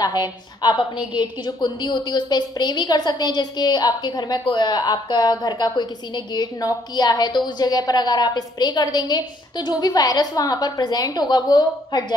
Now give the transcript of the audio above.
है। आप अपने गेट की जो कुंदी होती है उस पर स्प्रे भी कर सकते हैं। जिसके आपके घर में आपका घर का कोई किसी ने गेट नॉक किया है तो उस जगह पर अगर आप स्प्रे कर देंगे तो जो भी वायरस वहां पर प्रेजेंट होगा वो हट जाएगा।